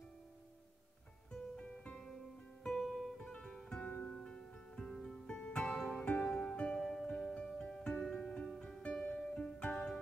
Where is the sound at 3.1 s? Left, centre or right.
Centre.